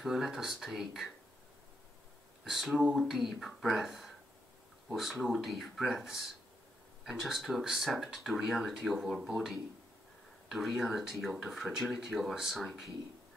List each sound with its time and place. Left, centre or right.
0.0 s speech: centre
2.4 s speech: centre